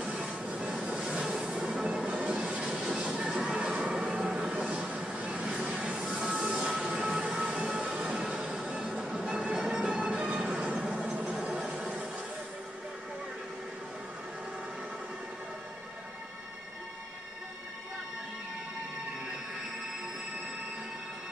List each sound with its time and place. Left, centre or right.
0.0 s train: right
0.6 s train: centre
0.8 s train: right
1.4 s music: centre
2.0 s train: right
3.2 s a sound: right
6.0 s train: centre
8.3 s music: centre